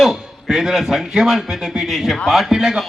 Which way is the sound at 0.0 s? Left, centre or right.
Centre.